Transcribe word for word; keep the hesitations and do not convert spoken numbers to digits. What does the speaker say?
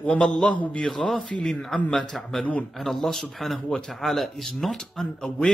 وَمَا اللَّهُ بِغَافِلٍ عَمَّا تَعْمَلُونَ. And Allah subhanahu wa ta'ala is not unaware.